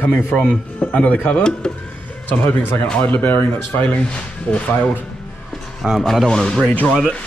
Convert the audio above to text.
Coming from under the cover. So I'm hoping it's like an idler bearing that's failing or failed. And I don't want to really drive it.